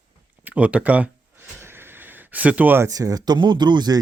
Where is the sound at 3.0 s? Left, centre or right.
Right.